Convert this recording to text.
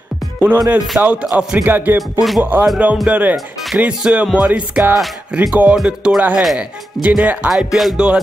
उन्होंने south Africa के पूर्व ऑलराउंडर क्रिस मॉरिस का रिकॉर्ड तोड़ा है, जिन्हें आईपीएल